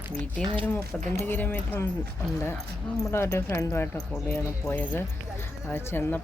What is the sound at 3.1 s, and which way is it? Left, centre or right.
Speech, left.